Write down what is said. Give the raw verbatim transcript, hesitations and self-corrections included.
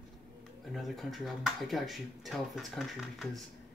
Another country album. I can actually tell if it's country because